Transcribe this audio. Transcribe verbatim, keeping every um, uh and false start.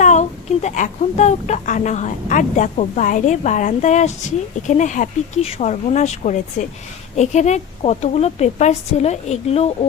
তাও কিন্তু এখন তাও একটু আনা হয়। আর দেখো, বাইরে বারান্দায় আসছি, এখানে হ্যাপি কি সর্বনাশ করেছে। এখানে কতগুলো পেপারস ছিল, এগুলো।